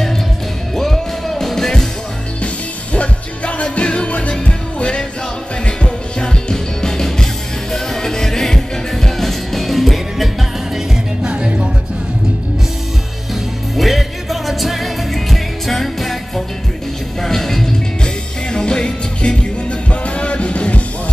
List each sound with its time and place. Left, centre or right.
0.7 s music: centre
2.4 s music: left; by 10.3 s centre
11.2 s music: right
13.7 s music: centre
18.0 s music: centre